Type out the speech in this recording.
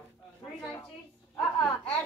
319? Uh-uh.